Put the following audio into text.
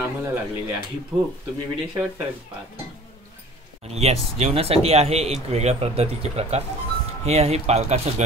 आम्हाला लागलेली आहे भूक. तुम्ही व्हिडिओ शेवटपर्यंत पाहता. आणि येस, जेवणासाठी आहे एक वेगळ्या पद्धतीचे प्रकार. हे आहे पालकाचं.